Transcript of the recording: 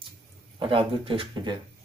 और आप भी टेस्ट कीजिए।